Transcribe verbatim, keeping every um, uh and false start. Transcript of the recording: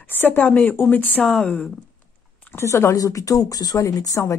Ça permet aux médecins, euh, que ce soit dans les hôpitaux ou que ce soit les médecins, on va